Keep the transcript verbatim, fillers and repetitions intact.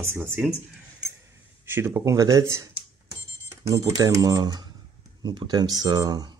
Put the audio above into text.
Să-l simți. Și după cum vedeți, nu putem, nu putem să